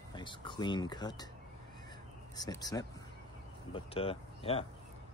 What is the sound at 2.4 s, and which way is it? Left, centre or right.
Speech, centre.